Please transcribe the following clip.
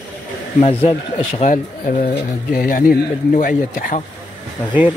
ما زالت الأشغال يعني النوعية تاعها غير.